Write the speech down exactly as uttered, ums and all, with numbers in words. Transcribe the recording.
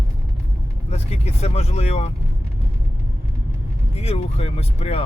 Наскільки це можливо. І рухаємось прямо.